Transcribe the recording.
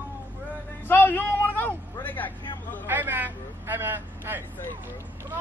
So you don't want to go? Bro, they got cameras up. Hey, man. Hey, man. Hey. Bro.